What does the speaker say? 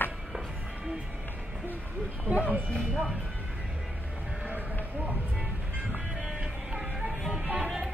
この後ろ。